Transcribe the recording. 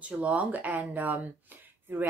Geelong, and the